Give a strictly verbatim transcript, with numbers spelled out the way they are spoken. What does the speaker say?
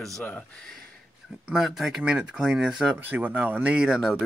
Uh, might take a minute to clean this up and see what all I need. I know